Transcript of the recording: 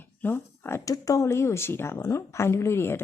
နော်တော်တော်လေးကိုရှိတာပေါ့နော်။ Pile 2လေးတွေရဲ့။